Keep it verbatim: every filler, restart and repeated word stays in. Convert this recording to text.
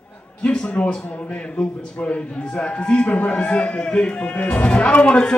Give some noise for my man Lubens wherever he's at, because he's been representing the big for Vanity. I don't want to take.